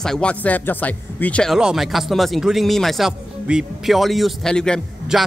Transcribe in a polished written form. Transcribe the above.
Like WhatsApp, just like WeChat. A lot of my customers, including me myself, we purely use Telegram just